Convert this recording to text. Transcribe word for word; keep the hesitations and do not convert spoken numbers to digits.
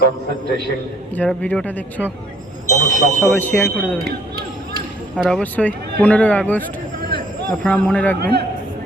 Concentration. যারা ভিডিওটা দেখছো, সবাই শেয়ার করে দেবে। আর অবশ্যই পনেরোই আগস্ট আপনারা মনে রাখবেন।